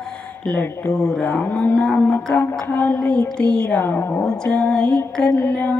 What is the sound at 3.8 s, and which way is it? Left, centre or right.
Speech, left.